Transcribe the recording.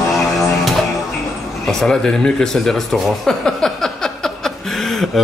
La salade, elle est mieux que celle des restaurants.